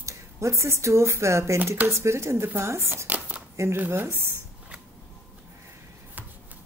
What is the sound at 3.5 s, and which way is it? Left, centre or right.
Speech, right.